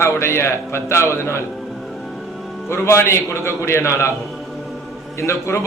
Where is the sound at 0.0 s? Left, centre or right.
Left.